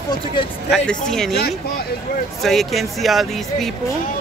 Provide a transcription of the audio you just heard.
at the CNE. So you can see all these people.